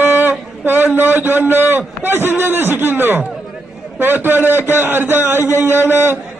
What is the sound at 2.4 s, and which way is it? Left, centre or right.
A man's voice, right.